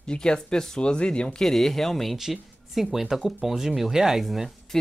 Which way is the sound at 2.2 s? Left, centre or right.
Centre.